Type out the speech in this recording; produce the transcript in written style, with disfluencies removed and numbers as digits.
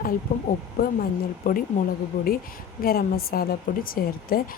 അല്പം ഉപ്പ്, മഞ്ഞൾപ്പൊടി, മുളക് പൊടി, ഗരം മസാലപ്പൊടി ചേർത്ത്.